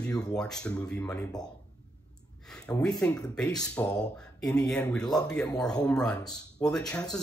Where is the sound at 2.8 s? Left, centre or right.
Centre.